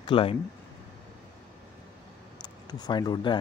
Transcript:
Climb to find out the